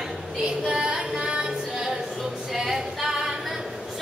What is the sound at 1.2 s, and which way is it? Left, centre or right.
Female singing, right.